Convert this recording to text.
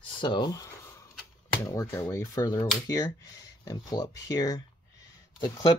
So we're gonna work our way further over here and pull up here. The clip